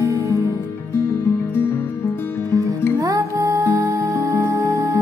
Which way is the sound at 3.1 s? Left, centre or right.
Right.